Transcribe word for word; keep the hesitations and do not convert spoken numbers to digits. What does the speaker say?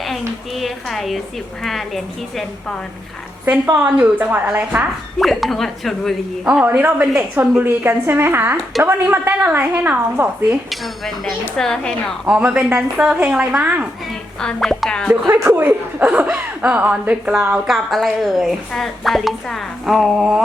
แองจี้ค่ะอายุสิบห้าเรียนที่เซนต์ปอนค่ะ เซนต์ปอนอยู่จังหวัดอะไรคะ อยู่จังหวัดชลบุรี อ๋อ นี่เราเป็นเด็กชลบุรีกันใช่ไหมคะ แล้ววันนี้มาเต้นอะไรให้น้องบอกสิ มาเป็นแดนเซอร์ให้น้อง อ๋อ มาเป็นแดนเซอร์เพลงอะไรบ้าง On the Ground เดี๋ยวค่อยคุย เออ On the Ground กับอะไรเอ่ย ลาลิซา อ๋อ